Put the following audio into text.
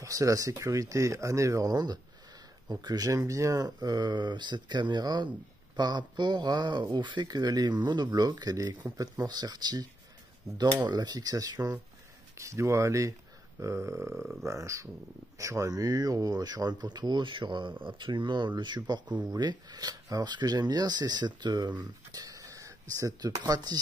Renforcer la sécurité à Neverland. Donc j'aime bien cette caméra par rapport au fait qu'elle est monobloc, elle est complètement sertie dans la fixation qui doit aller sur un mur ou sur un poteau, sur absolument le support que vous voulez. Alors ce que j'aime bien, c'est cette praticité.